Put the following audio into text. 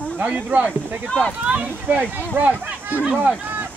Now you drive. Take a touch. In the space. Drive. Drive.